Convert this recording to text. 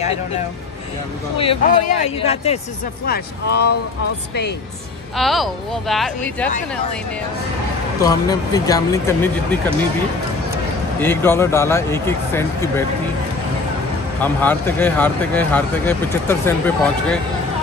I don't know. We have no Oh yeah, you got this. This is a flush. All spades. Oh, well that we definitely knew. तो हमने अपनी gambling करनी जितनी करनी थी, $1 डाला, एक एक सेंट की बेट थी। हम हारते गए हारते गए हारते गए, 75 सेंट पे पहुंच गए।